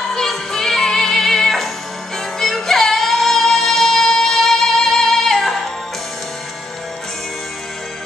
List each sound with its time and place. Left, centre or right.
0.1 s music: centre